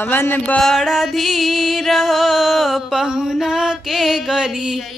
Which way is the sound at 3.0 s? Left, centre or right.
Centre.